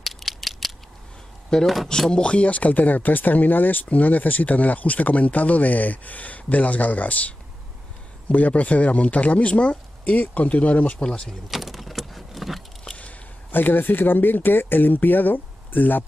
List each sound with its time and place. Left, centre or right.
0.0 s mechanisms: centre
1.5 s speech: centre; by 11.1 s left
11.1 s speech: centre
11.5 s vehicle: centre
13.5 s speech: left